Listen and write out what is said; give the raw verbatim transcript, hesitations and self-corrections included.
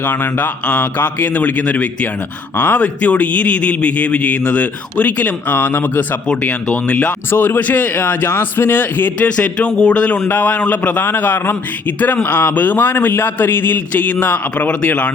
കാണേണ്ട ആ, കാക്കയെന്ന് വിളിക്കുന്ന ഒരു വ്യക്തിയാണ്. ആ വ്യക്തിയോട് ഈ രീതിയിൽ ബിഹേവ് ചെയ്യുന്നത് ഒരിക്കലും ആ, നമുക്ക് സപ്പോർട്ട് ചെയ്യാൻ തോന്നുന്നില്ല. സോ ഒരുപക്ഷെ ആ, ജാസ്മിന് ഹേറ്റേഴ്സ് ഏറ്റവും കൂടുതൽ ഉണ്ടാവാനുള്ള പ്രധാന കാരണം ഇത്തരം ആ, ബഹുമാനമില്ലാത്ത രീതിയിൽ ചെയ്യുന്ന പ്രവൃത്തികളാണ്.